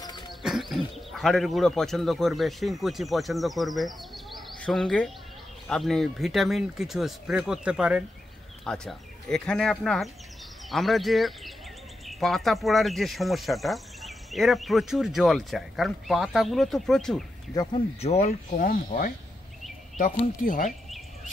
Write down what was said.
হাড়ের গুঁড়ো পছন্দ করবে, শিংকুচি পছন্দ করবে। সঙ্গে আপনি ভিটামিন কিছু স্প্রে করতে পারেন। আচ্ছা, এখানে আপনার আমরা যে পাতা পড়ার যে সমস্যাটা, এরা প্রচুর জল চায়, কারণ পাতাগুলো তো প্রচুর। যখন জল কম হয় তখন কি হয়?